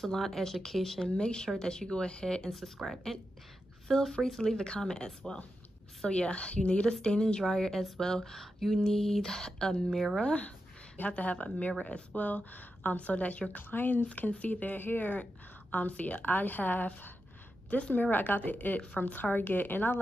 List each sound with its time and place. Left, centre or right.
0.0 s speech: centre
1.1 s a woman's voice: centre
9.8 s speech: centre
10.2 s a woman's voice: left
18.1 s speech: left